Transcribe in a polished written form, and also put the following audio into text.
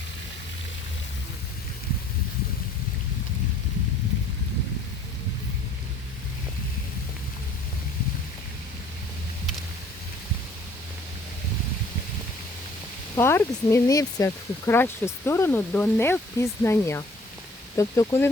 Парк змінився в кращу сторону до невпізнання. Тобто, коли